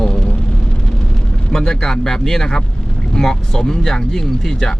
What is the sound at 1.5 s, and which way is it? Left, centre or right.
Speech, centre.